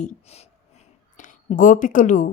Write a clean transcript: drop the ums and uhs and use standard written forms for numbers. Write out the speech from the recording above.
గోపికలు.